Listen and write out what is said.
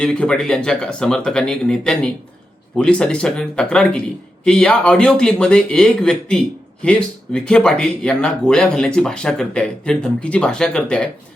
विखे पाटील यांच्या समर्थकांनी, नेत्यांनी पोलीस अधीक्षकांनी तक्रार केली की या ऑडिओ क्लिपमध्ये एक व्यक्ती हे विखे पाटील यांना गोळ्या घालण्याची भाषा करते आहे, थेट धमकीची भाषा करते आहे.